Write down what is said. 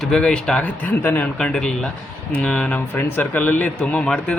ಬೇಗ ಇಷ್ಟ ಆಗುತ್ತೆ ಅಂತಲೇ ಅಂದ್ಕೊಂಡಿರಲಿಲ್ಲ. ನಮ್ಮ ಫ್ರೆಂಡ್ ಸರ್ಕಲಲ್ಲಿ ತುಂಬ ಮಾಡ್ತಿದ್ರು.